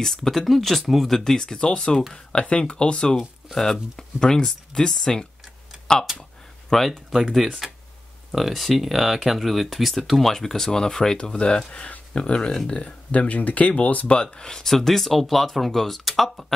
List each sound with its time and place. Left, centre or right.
0.0 s speech: centre
6.7 s speech: centre
12.7 s speech: left; by 16.5 s centre